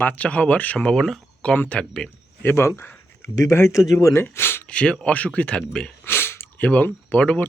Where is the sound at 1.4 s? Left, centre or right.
Left.